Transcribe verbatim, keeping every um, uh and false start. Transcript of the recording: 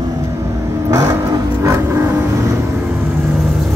(no speech)